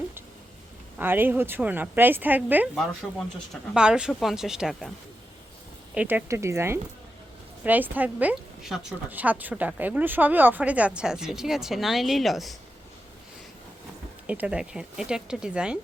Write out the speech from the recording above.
আর এই হচ্ছে ওড়না। প্রাইস থাকবে 1250 টাকা। 1250 টাকা। এটা একটা ডিজাইন, প্রাইস থাকবে 700 টাকা। 700 টাকা। এগুলো সবই অফারে যাচ্ছে আছে, ঠিক আছে, না নিলেই লস। এটা দেখেন, এটা একটা ডিজাইন।